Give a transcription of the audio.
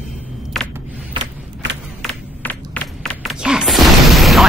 Yes.